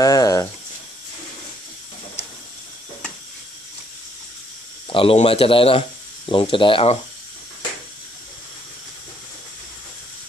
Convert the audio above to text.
เอาลงมาจะใดนะ ลงจะใด เอา